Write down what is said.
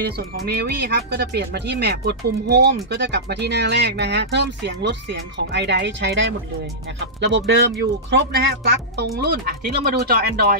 ในส่วนของ Navi ครับก็จะเปลี่ยนมาที่ Map กดปุ่ม Home ก็จะกลับมาที่หน้าแรกนะฮะเพิ่มเสียงลดเสียงของ iDrive ใช้ได้หมดเลยนะครับระบบเดิมอยู่ครบนะฮะปลั๊กตรงรุ่นอ่ะทีนี้เรามาดูจอ Android.